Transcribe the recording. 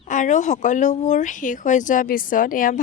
আৰু সকলোবোৰ শেষ হৈ যোৱাৰ পিছত এয়া।